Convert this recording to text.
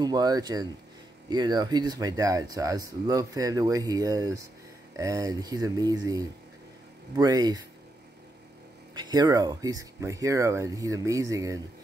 Much, and you know, he's just my dad, so I just love him the way he is, and he's amazing, brave hero. He's my hero, and he's amazing, and.